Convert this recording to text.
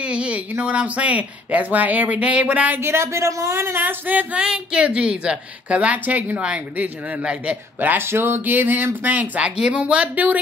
Here, you know what I'm saying? That's why every day when I get up in the morning, I say, thank you, Jesus. Because I tell you, you know, I ain't religion or nothing like that. But I sure give him thanks. I give him what due to